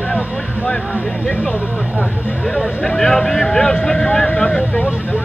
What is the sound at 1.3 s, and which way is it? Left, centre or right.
Speech, left.